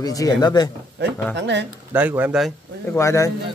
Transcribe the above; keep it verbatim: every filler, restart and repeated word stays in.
Vị trí ẩn nấp đây. Đấy, à. Thắng này. Đây của em đây. Thế của ai đây?